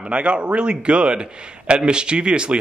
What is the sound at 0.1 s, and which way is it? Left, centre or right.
A man's voice, right.